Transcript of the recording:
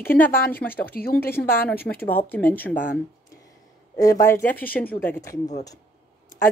Kinder warnen, ich möchte auch die Jugendlichen warnen und ich möchte überhaupt die Menschen warnen, weil sehr viel Schindluder getrieben wird.